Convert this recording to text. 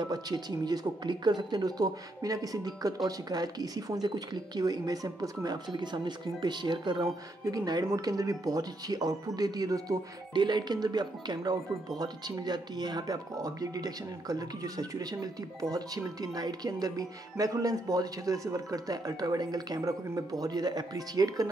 आप अच्छी अच्छी इमेजेस को क्लिक कर सकते हैं दोस्तों बिना किसी दिक्कत और शिकायत की। इसी फ़ोन से कुछ क्लिक किए हुए इमेज सैंपल्स को मैं आप सभी के सामने स्क्रीन पे शेयर कर रहा हूँ, जो कि नाइट मोड के अंदर भी बहुत अच्छी आउटपुट देती है दोस्तों। डे लाइट के अंदर भी आपको कैमरा आउटपुट बहुत अच्छी मिल जाती है। यहाँ पे आपको object detection and colour की जो सेचुरेशन मिलती है बहुत अच्छी मिलती है। नाइट के अंदर भी मैक्रो लेंस बहुत अच्छे तरह से वर्क करता है। Ultra wide angle camera को भी मैं बहुत ज़्यादा अप्रिशिएट करना।